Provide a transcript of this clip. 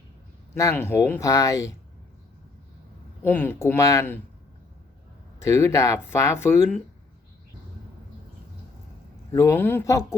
นั่งโหงพาย อุ้มกุมาร ถือดาบฟ้าฟื้น หลวงพ่อ